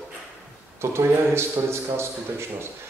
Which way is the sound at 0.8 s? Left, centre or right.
Right.